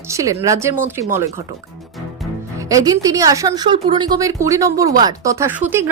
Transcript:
ছিলেন রাজ্যের মন্ত্রী মলয় ঘটক। এদিন তিনি আসানসোল পুর নিগমের 20 নম্বর ওয়ার্ড তথা সুতি।